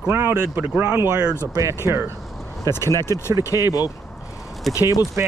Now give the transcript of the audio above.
Grounded, but the ground wires are back here. That's connected to the cable. The cable's back.